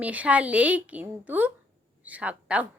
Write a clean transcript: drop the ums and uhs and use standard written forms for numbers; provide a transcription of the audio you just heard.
মেশালেই কিন্তু শাকটা।